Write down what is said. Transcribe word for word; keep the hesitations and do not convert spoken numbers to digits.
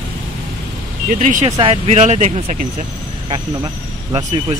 यो दृश्य सायद विरलै देख्न सकिन्छ काठमाडौँमा लक्ष्मी पूजा।